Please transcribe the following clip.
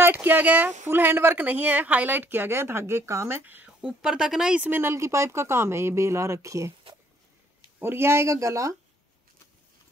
Highlight किया गया है, full hand work नहीं है, हाईलाइट किया गया है, धागे काम है ऊपर तक ना, इसमें नल की पाइप का काम है, ये बेला रखी है। और यह आएगा गला।